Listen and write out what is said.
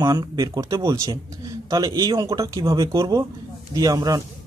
মান বের করতে বলছে। তাহলে এই অঙ্কটা কিভাবে করব দিয়ে আমরা।